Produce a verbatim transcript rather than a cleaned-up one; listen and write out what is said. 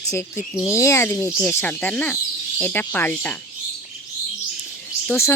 কিতনে আদমি the সর্দার না, এটা পাল্টা। তোর।